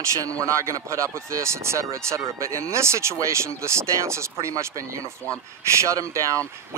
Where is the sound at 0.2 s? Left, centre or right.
Right.